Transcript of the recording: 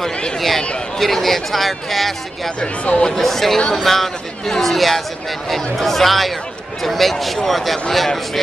Again, getting the entire cast together with the same amount of enthusiasm and desire to make sure that we understand.